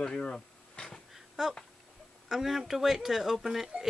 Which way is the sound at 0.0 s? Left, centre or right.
Left.